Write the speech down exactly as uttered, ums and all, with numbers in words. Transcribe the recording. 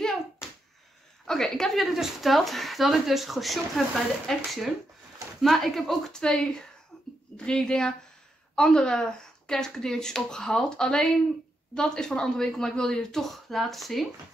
Oké, ik heb jullie dus verteld dat ik dus geshopt heb bij de Action. Maar ik heb ook twee, drie dingen, andere kerstdingetjes opgehaald. Alleen dat is van een andere winkel, maar ik wilde jullie toch laten zien.